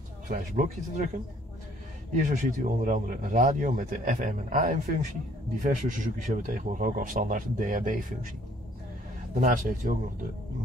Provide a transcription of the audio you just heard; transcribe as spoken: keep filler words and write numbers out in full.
Grijze blokje te drukken. Hier zo ziet u onder andere een radio met de F M en A M functie. Diverse Suzuki's hebben tegenwoordig ook al standaard D A B functie. Daarnaast heeft u ook nog de